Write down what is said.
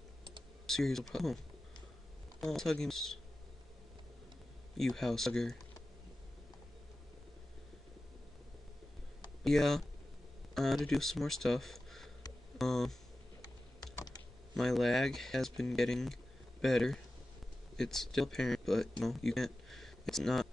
Series will probably... Oh, hugging you house hugger. Yeah, I have to do some more stuff. My lag has been getting better. It's still apparent, but you know, you can't. It's not.